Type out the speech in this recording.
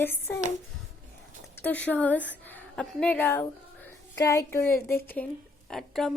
দেখছেন তো সহজ, আপনারাও ট্রাই করে দেখেন। আর।